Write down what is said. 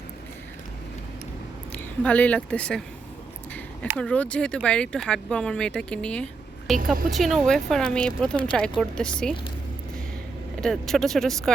ভালোই লাগতেছে। এখন রোজ যেহেতু বাইরে একটু হাঁটবো আমার মেয়েটাকে নিয়ে। এই কাপুচিনো ওয়েফার আমি প্রথম ট্রাই করতেছি। এটা ছোট ছোট স্কোয়ার।